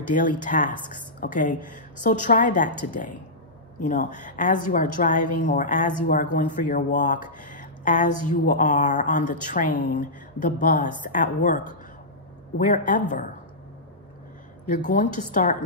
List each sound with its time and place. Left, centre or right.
0.0 s a woman's voice: left
14.7 s a woman's voice: left